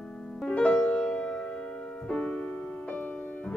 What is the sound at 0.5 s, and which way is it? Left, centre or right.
Music, left.